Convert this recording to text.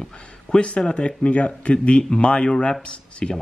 Questa è la tecnica di Myo Reps, si chiama.